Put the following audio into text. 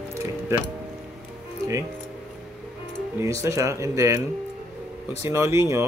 Okay, there. Okay. Linis na siya. And then, pag sinoli nyo,